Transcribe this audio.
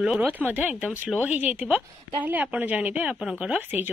Growth ମଧ୍ୟ ଏକଦମ slow ହେଇଯାଇଥିବ, ତାହେଲେ ଆପଣ ଜାଣିବେ ଆପଣଙ୍କର ସେଇ ଯୋଉ।